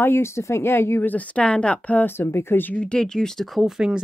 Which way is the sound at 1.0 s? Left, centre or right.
Left.